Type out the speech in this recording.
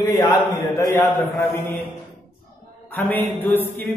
याद नहीं रहता, याद रखना भी नहीं है हमें। जो इसकी भी।